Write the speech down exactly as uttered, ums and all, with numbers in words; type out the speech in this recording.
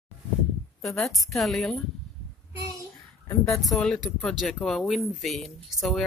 So that's Khalil. Hey. And that's our little project, our wind vane. So we